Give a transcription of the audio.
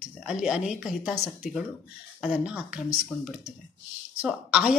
ಅಲ್ಲಿ ಅನೇಕ ಹಿತಾಸಕ್ತಿಗಳು ಅದನ್ನು ಆಕ್ರಮಿಸ್ಕೊಂಡು ಬಿಡ್ತವೆ. ಸೊ ಆಯಾ.